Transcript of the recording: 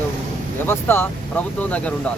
వ్యవస్థ ప్రభుత్వం దగ్గర ఉండాలి.